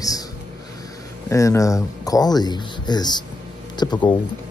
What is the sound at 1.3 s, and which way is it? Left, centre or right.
Speech, centre.